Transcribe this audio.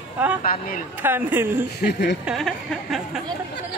Ha? Tunnel. Tunnel.